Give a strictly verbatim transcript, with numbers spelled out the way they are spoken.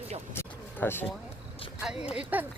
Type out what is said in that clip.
다시. 아니, 일단.